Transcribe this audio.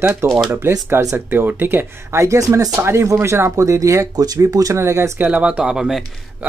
है तो order place कर सकते हो, ठीक है। I guess मैंने सारी इन्फॉर्मेशन आपको दे दी है। कुछ भी पूछना रहेगा इसके अलावा तो आप हमें